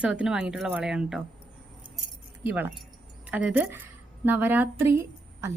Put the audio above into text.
ഉത്സവത്തിന് വാങ്ങിയിട്ടുള്ള വളയാണ് കേട്ടോ ഈ വള. അതായത് നവരാത്രി അല്ല.